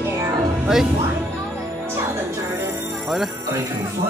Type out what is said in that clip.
Ay. Tell them, Jarvis. Okay na. I can fly.